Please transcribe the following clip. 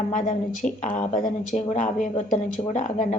ప్రమాదం నుంచి, ఆ ఆపద నుంచి కూడా, ఆ విపత్తు నుంచి కూడా, ఆ గండం.